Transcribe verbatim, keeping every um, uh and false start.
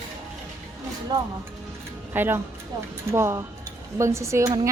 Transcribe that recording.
มันสิลองเหรอ ไผลองบ่เบิ่งซื่อๆมัน.